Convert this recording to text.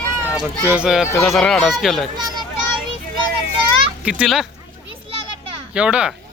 आता त्याचा राडाच केलाय. कितीला? एवढा?